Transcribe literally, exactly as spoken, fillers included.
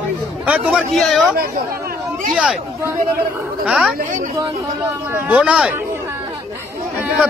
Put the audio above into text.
তোমার কি হয়? ও কি হয়? হ্যাঁ, বোন হয়।